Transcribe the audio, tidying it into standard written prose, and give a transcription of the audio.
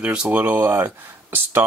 There's a little star.